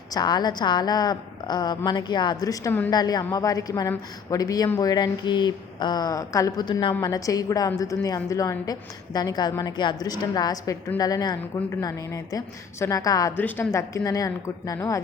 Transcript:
చాలా చాలా మనకి ఆ అదృష్టం ఉండాలి. అమ్మవారికి మనం వడిబియ్యం పోయడానికి కలుపుతున్నాం, మన చెయ్యి కూడా అందుతుంది అందులో అంటే దానికి మనకి అదృష్టం రాసి పెట్టుండాలని అనుకుంటున్నాను నేనైతే. సో నాకు ఆ అదృష్టం దక్కిందని అనుకుంటున్నాను. అది.